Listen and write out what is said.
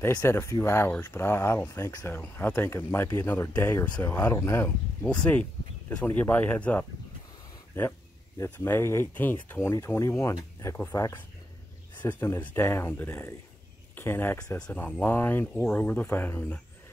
They said a few hours, but I don't think so. I think it might be another day or so. I don't know. We'll see. Just want to give everybody a heads up. Yep. It's May 18th, 2021. Equifax system is down today. Can't access it online or over the phone.